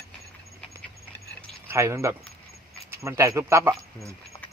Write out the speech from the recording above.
ไข่มันแบบ มันแตกตุ๊บตับอ่ะ